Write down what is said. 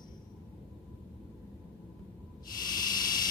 (no speech)